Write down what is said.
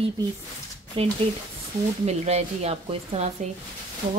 Piece printed suit मिल रहा है जी आपको इस तरह से। बहुत।